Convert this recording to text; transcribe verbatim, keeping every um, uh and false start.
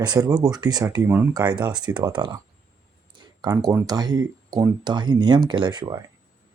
या सर्व गोष्टीसाठी म्हणून कायदा अस्तित्वात आला, कारण कोणताही कोणताही नियम केल्याशिवाय.